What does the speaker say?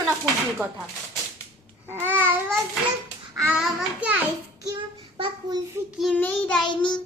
না কুলফির কথা। হ্যাঁ, আমি ভাবছিলাম আমাকে আইসক্রিম বা কুলফি কিনেই দেয়নি।